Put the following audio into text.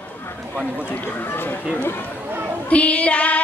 ธิดา